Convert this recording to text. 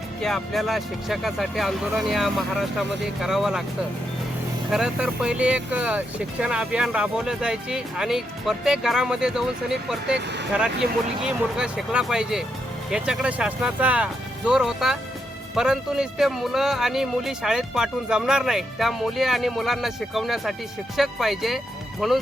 की आपल्याला शिक्षकासाठी आंदोलन या महाराष्ट्रामध्ये करावं लागतं. खरं तर पहिले एक शिक्षण अभियान राबवलं जायची आणि प्रत्येक घरामध्ये जाऊन सनी प्रत्येक घरातली मुलगी मुलगा शिकला पाहिजे याच्याकडे शासनाचा जोर होता. परंतु नुसते मुलं आणि मुली शाळेत पाठवून जमणार नाही, त्या मुली आणि मुलांना शिकवण्यासाठी शिक्षक पाहिजे म्हणून.